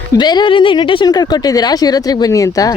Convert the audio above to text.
ಬೇರೆಯವರಿಂದ invitation card ಕೊಟ್ಟಿದ್ದೀರಾ ಶಿವರಾತ್ರಿಗೆ ಬನ್ನಿ ಅಂತ?